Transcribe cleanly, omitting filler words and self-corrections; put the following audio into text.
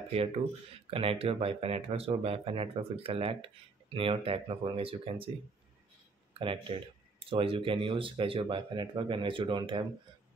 Here to connect your Wi-Fi network. So Wi-Fi network will collect in your Tecno phone, guys. You can see connected. So as you can use guys your Wi-Fi network, and as you don't have